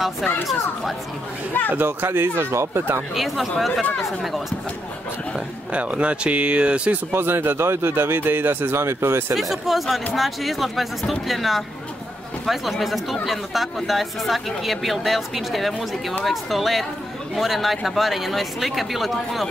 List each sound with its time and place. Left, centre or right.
1.7 s speech: right
3.2 s speech: centre
5.7 s speech: right
7.1 s speech: right
9.3 s speech: centre